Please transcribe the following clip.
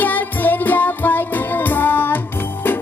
Перья подняла.